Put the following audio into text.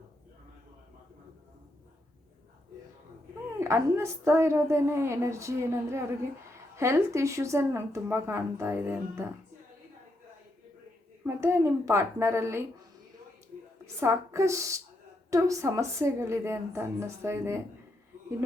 ಅನ್ನಿಸ್ತಾ ಇರೋದೇನೆ ಎನರ್ಜಿ ಏನಂದರೆ, ಅವರಿಗೆ ಹೆಲ್ತ್ ಇಶ್ಯೂಸಲ್ಲಿ ನಂಗೆ ತುಂಬ ಕಾಣ್ತಾ ಇದೆ ಅಂತ. ಮತ್ತು ನಿಮ್ಮ ಪಾರ್ಟ್ನರಲ್ಲಿ ಸಾಕಷ್ಟು ಸಮಸ್ಯೆಗಳಿದೆ ಅಂತ ಅನ್ನಿಸ್ತಾ ಇದೆ. ಇನ್ನು.